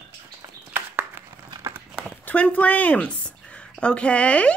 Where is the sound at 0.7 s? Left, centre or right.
Right.